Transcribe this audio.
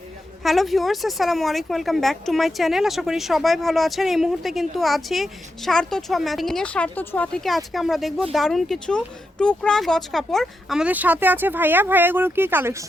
Hello viewers, আসসালামু আলাইকুম, welcome back to my channel. আশা করি সবাই ভালো আছেন। এই মুহূর্তে কিন্তু আছি সার্থ ছোঁয়া ম্যাচিংয়ের। সার্থ ছোঁয়া থেকে আজকে আমরা দেখব দারুণ কিছু টুকরা গজ কাপড়। আমাদের সাথে আছে ভাইয়া। ভাইয়াগুলো কি কালেকশন?